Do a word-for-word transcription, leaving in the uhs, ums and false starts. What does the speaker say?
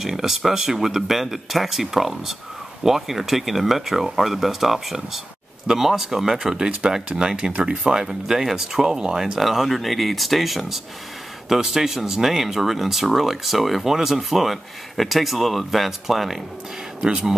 Especially with the bandit taxi problems. Walking or taking the metro are the best options. The Moscow Metro dates back to nineteen thirty-five and today has twelve lines and a hundred eighty-eight stations. Those stations' names are written in Cyrillic, so if one isn't fluent, it takes a little advanced planning. There's